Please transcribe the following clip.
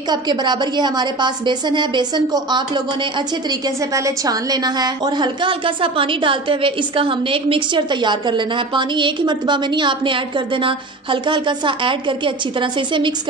1 cup के बराबर ये हमारे पास बेसन है। बेसन को आप लोगों ने अच्छे तरीके से पहले छान लेना है और हल्का हल्का सा पानी डालते हुए इसका हमने एक मिक्सचर तैयार कर लेना है। पानी एक ही मरतबा में नहीं आपने ऐड कर देना, हल्का हल्का सा ऐड करके अच्छी तरह से इसे मिक्स।